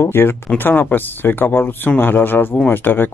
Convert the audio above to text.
երբ ընդհանրապես ղեկավարությունը հրաժարվում էր։